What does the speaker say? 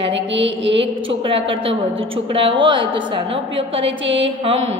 જ્યારે કે એક છોકરા કરતાં વધુ છોકરા હોય તો શાનો ઉપયોગ કરે છે? હમ.